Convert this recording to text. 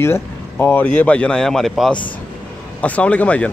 है। और ये भाईजान आया हमारे पास। अस्सलाम वालेकुम भाईजान।